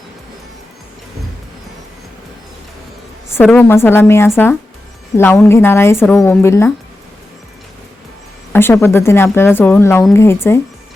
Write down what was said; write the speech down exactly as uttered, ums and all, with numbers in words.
सर्व मसाला मी असा लावून घेणार आहे सर्व बोंबीलना. अशा पद्धतीने आपल्याला चोळून लावून घ्यायचं आहे.